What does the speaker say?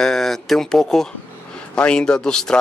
Tem um pouco ainda dos